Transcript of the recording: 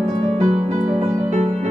(no speech)